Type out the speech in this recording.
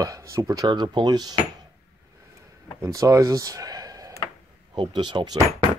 Supercharger pulleys and sizes. Hope this helps out.